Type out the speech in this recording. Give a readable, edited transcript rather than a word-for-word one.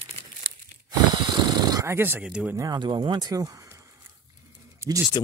I guess I could do it now. Do I want to? You just